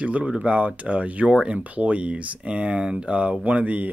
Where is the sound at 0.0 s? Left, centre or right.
Right.